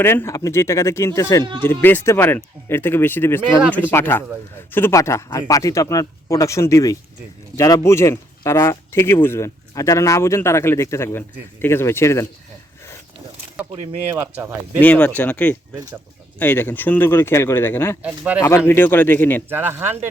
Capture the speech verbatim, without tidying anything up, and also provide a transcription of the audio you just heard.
পারেন, আপনি যে টাকাতে কিনতেছেন যদি বেচতে পারেন এর থেকে বেশি দিয়ে বেচতে পারবেন। শুধু পাঠা, শুধু পাঠা, আর পাঠি তো আপনার প্রোডাকশন দিবেই। জি জি। যারা বুঝেন তারা ঠিকই বুঝবেন, আর যারা না বুঝেন তারা খালি দেখতে থাকবেন। ঠিক আছে ভাই, ছেড়ে দেন। পুরি মেয়ে বাচ্চা ভাই, মেয়ে বাচ্চা নাকি? বেলচা তোতা, জি। এই দেখেন, সুন্দর করে খেয়াল করে দেখেন। হ্যাঁ, একবারে আবার ভিডিও করে দেখে নিন। যারা হান্ড্রেড।